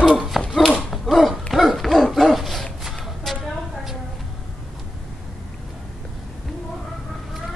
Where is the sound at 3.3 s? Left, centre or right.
Centre.